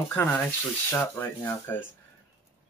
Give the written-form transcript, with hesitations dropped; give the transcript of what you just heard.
I'm kind of actually shocked right now because